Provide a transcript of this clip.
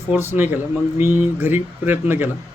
Force नाही केला. मग मी घरी प्रयत्न केला.